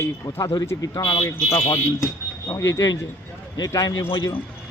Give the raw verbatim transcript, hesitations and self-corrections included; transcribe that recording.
এই কথা ধরেছে কীর্তন, আমাকে কোথা ঘর দিয়েছে, তখন যেতে হয়েছে এই টাইম যে মরেছিলাম।